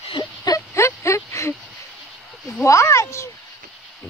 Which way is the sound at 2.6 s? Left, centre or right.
Left.